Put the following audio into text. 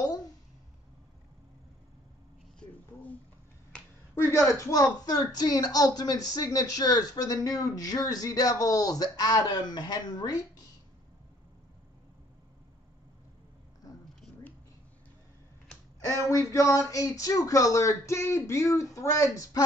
We've got a 12-13 Ultimate Signatures for the New Jersey Devils, Adam Henrique. And we've got a two-color debut threads.